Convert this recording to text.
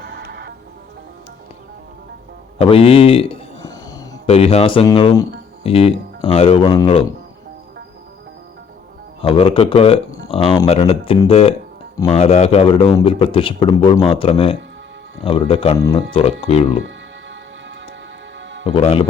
അപ്പോൾ ഈ പരിഹാസങ്ങളും ഈ ആരോപണങ്ങളും അവർക്കൊക്കെ ആ മരണത്തിന്റെ മാലാഖ അവരുടെ മുമ്പിൽ പ്രത്യക്ഷപ്പെടുമ്പോൾ മാത്രമേ അവരുടെ കണ്ണ് തുറക്കുകയുള്ളൂ. ഖുർആനിൽ.